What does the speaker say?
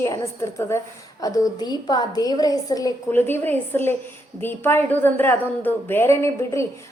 ಅನಿಸ್ತಿರ್ತದೆ. ಅದು ದೀಪ ದೇವರ ಹೆಸರಲ್ಲೇ, ಕುಲದೇವರ ಹೆಸರಲ್ಲೇ ದೀಪ ಇಡೋದಂದ್ರೆ ಅದೊಂದು ಬೇರೆನೇ ಬಿಡ್ರಿ.